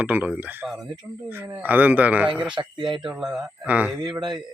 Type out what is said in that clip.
ഉണ്ടോ ഇതിന്റെ? പറഞ്ഞിട്ടുണ്ട് ഇങ്ങനെ. അതെന്താണ്? ഭയങ്കര ശക്തിയായിട്ടുള്ളതാ ദേവി ഇവിടെ.